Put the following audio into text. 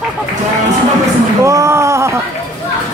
자, 수고하셨습니다. 와.